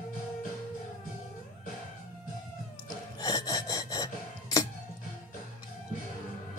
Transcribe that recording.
(no speech)